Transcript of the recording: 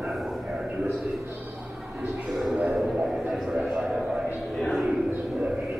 Animal characteristics. This killer whale, like an Thyroid has emerged.